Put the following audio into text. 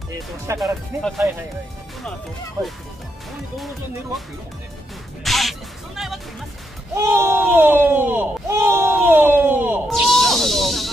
下からですね。はいはいはい。その後、ここに道路上に寝る枠いるもんね。そんな枠います？おーおー。なるほど。